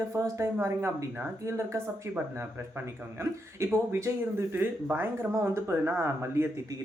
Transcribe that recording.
First time வரீங்க அப்படின்னா கீழே இருக்க சப்ஸ்கிரைப் பட்டனை ப்ரெஸ் பண்ணிக்கோங்க. இப்போ விஜய் இருந்துட்டு பயங்கரமாக வந்து இப்போ மல்லியை திட்டிக்கிட்டு.